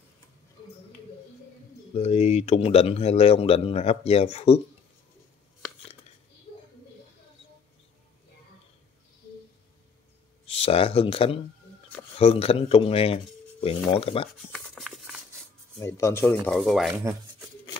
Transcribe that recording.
Lê Trung Định hay Lê Ông Định, ấp Gia Phước, xã Hưng Khánh, Hưng Khánh Trung An, huyện Mỏ Cày Bắc. Này tên số điện thoại của bạn ha.